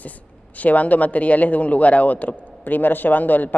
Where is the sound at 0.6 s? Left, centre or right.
Left.